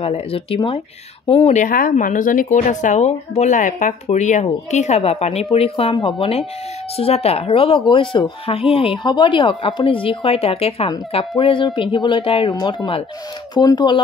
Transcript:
লগালে। জ্যোতিময়: দেহা, মানুহজনী ক'ত আছা অ'? ব'লা এপাক ফুৰি আহোঁ। কি খাবা? পানী পুৰি খুৱাম, হ'বনে? সুজাতা: ৰ'ব, গৈছোঁ। হাঁহি হাঁহি, হ'ব দিয়ক, আপুনি যি খুৱাই তাকে খাম। কাপোৰ এযোৰ পিন্ধিবলৈ তাই ৰুমত সোমাল। ফোনটো অলপ।